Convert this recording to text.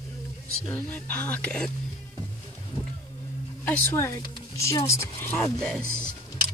It's not in my pocket. I swear I just had this.